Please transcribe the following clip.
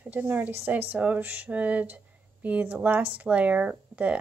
If I didn't already say so, should be the last layer that